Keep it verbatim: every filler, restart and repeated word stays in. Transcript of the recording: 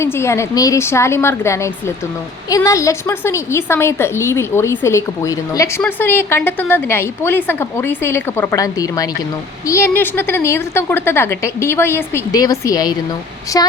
ചെയ്യാൻ നേരെ ഷാലിമാർ ഗ്രാനൈറ്റ്സിലെത്തുന്നു. എന്നാൽ ലക്ഷ്മൺ സുനി ഈ സമയത്ത് ലീവിൽ ഒറീസയിലേക്ക് പോയിരുന്നു. ലക്ഷ്മൺ സുനിയെ കണ്ടെത്തുന്നതിനായി പോലീസ് സംഘം ഒറീസയിലേക്ക് പുറപ്പെടാൻ തീരുമാനിക്കുന്നു. ഈ അന്വേഷണത്തിന് നേതൃത്വം കൊടുത്തതാകട്ടെ ഡിവൈഎസ്പി ദേവസിയായിരുന്നു.